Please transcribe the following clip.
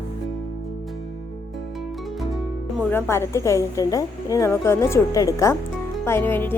മുഴുവൻ പരത്തി കഴിഞ്ഞിട്ടുണ്ട്. ഇനി നമുക്കൊന്ന് ചുട്ടെടുക്കാം. അപ്പോൾ അതിന് വേണ്ടിയിട്ട്.